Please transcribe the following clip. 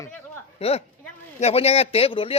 เฮ้ย เนี่ยพอยังไงเตะกูโดดเรียน